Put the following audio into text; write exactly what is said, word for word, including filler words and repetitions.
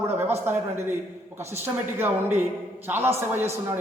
కూడా వ్యవస్థ అనేటువంటిది ఒక సిస్టమేటిక్గా ఉండి చాలా సేవ చేస్తున్నాడు.